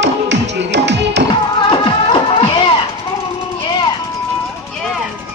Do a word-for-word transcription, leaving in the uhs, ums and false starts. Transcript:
D J. Yeah, yeah, yeah.